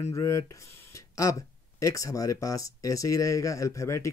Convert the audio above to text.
अब x हमारे पास ऐसे ही रहेगा, अल्फाबेटिक।